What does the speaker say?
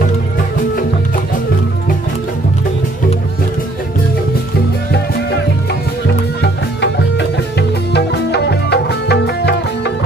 (no speech)